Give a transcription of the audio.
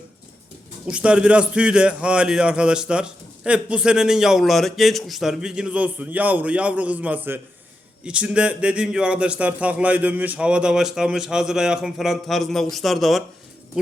Kuşlar biraz tüy de haliyle arkadaşlar. Hep bu senenin yavruları, genç kuşlar, bilginiz olsun. Yavru, yavru kızması. İçinde dediğim gibi arkadaşlar taklayı dönmüş, havada başlamış, hazıra yakın falan tarzında kuşlar da var.